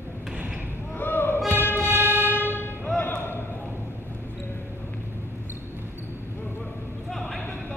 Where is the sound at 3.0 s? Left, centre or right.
Left.